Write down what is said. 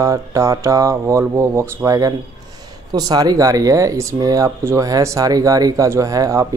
Tata, Volvo, Volkswagen, तो सारी गाड़ी है इसमें। आपको जो है सारी गाड़ी का जो है आप।